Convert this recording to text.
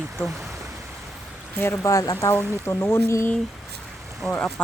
Dito. Herbal, ang tawag nito noni or.